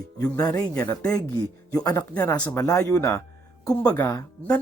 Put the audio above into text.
Yung nanay niya na tegi, yung anak niya nasa malayo na. Kumbaga,